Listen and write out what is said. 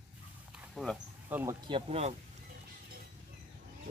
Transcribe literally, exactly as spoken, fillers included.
พูดเหรอต้นมะเขียบพี่น้อง